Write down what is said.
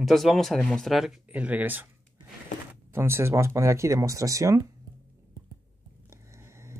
Entonces vamos a demostrar el regreso. Entonces vamos a poner aquí demostración.